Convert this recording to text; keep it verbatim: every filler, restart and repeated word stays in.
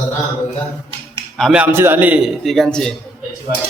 आम्ही आमची झाली तिघांची.